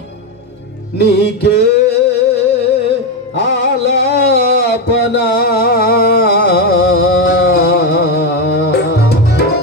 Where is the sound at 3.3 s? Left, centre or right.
Left.